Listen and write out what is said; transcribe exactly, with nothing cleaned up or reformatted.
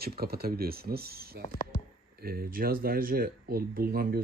Açıp kapatabiliyorsunuz. E, cihazda ayrıca bulunan bir